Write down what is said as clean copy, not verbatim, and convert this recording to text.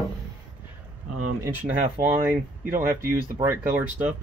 Inch and a half line. You don't have to use the bright colored stuff.